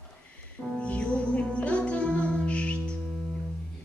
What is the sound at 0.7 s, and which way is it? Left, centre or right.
Music, centre.